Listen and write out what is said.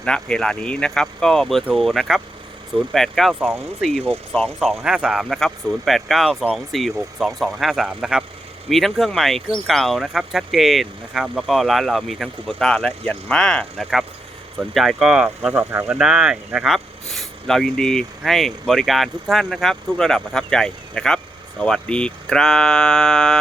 ณเพลานี้นะครับ ก็เบอร์โทรนะครับ 0892462253 นะครับ 0892462253 นะครับ มีทั้งเครื่องใหม่เครื่องเก่านะครับ ชัดเจนนะครับ แล้วก็ร้านเรามีทั้งคูโบต้าและยันมานะครับ สนใจก็มาสอบถามกันได้นะครับ เรายินดีให้บริการทุกท่านนะครับ ทุกระดับประทับใจนะครับ สวัสดีครั